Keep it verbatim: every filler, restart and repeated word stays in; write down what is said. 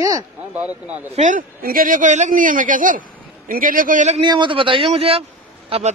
हैं। हाँ, भारत के नागरिक। फिर इनके लिए कोई अलग नियम है क्या सर? इनके लिए कोई अलग नियम हो तो बताइए मुझे। आप आप।